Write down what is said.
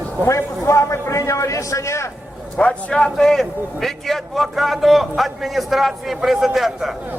Ми з вами прийняли рішення почати пікет блокаду адміністрації президента.